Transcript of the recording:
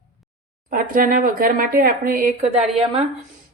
પાથરાના વઘાર માટે આપણે એક દાળિયામાં